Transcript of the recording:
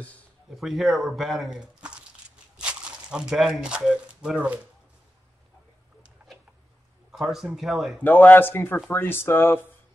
If we hear it, we're banning you. I'm banning you, Vic. Literally. Carson Kelly. No asking for free stuff.